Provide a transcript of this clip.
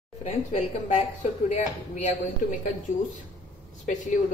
Friends, welcome back. So today we are going to make a juice, especially.